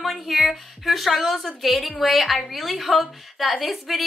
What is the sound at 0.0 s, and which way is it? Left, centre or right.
A woman's voice, centre.